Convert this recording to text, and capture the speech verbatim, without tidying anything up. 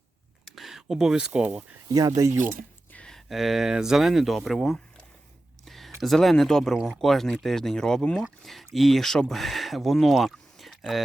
Обов'язково я даю е, зелене добриво. Зелене добриво кожний тиждень робимо. І щоб воно.